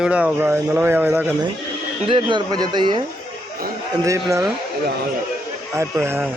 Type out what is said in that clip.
కూడా ఒక 40-50 దాకా ఉన్నాయి. ఎంత చెప్పినారు జత ఇవి? ఎంత చెప్పినారు? అయిపోయా.